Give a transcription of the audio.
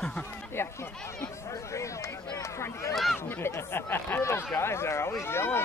Yeah, keep trying to catch snippets. Who are those guys that are always yelling?